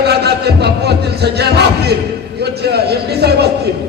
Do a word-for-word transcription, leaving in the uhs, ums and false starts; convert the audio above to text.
दादा असतील, बापू असतील, संजय असतील किंवा एम डी साहेब असतील.